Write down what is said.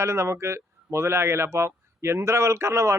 നമുക്ക് മുതലാകില്ല. അപ്പം യന്ത്രവൽക്കരണമാണ്.